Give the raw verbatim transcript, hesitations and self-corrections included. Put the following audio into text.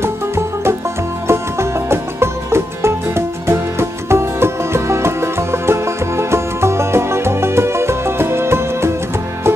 (no speech)